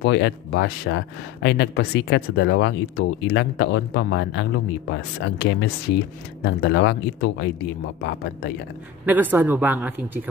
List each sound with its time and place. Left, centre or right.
0.0 s speech: left
9.0 s speech: centre